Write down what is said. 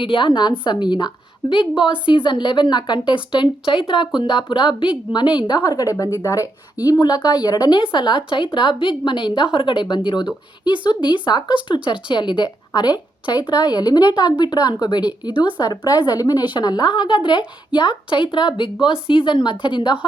Media, ನಾನ್ Samina. Big boss season 11ನ contestant Chaitra Kundapura big ಮನೆಯಿಂದ ಹೊರಗಡೆ ಬಂದಿದ್ದಾರೆ. ಈ ಮೂಲಕ ಎರಡನೇ ಸಲ ಚೈತ್ರ ಬಿಗ್ ಮನೆಯಿಂದ ಹೊರಗಡೆ ಬಂದಿರೋದು. ಈ ಸುದ್ದಿ ಸಾಕಷ್ಟು ಚರ್ಚೆಯಲ್ಲಿದೆ. ಅರೆ, ಚೈತ್ರ ಎಲಿಮಿನೇಟ್ ಆಗ್ಬಿಟ್ರ ಅನ್ಕೋಬೇಡಿ, ಇದು ಸರ್ಪ್ರೈಸ್ ಎಲಿಮಿನೇಷನ್ ಅಲ್ಲ. ಹಾಗಾದ್ರೆ ಯಾಕೆ ಚೈತ್ರ big boss season ಮಧ್ಯದಿಂದ?